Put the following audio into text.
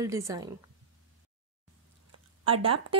Design. Adaptive.